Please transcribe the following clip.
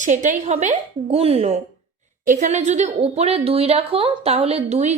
সেটাই হবে গুণ্য। এখানে যদি উপরে 2 রাখো তাহলে 2।